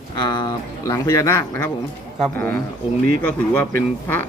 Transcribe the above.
หลังพญานาคนะครับผม ครับผม องค์นี้ก็ถือว่าเป็นพระ